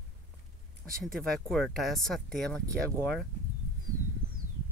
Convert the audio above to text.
A gente vai cortar essa tela aqui agora.